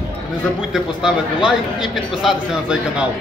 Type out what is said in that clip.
Не забудьте поставити лайк і підписатися на цей канал.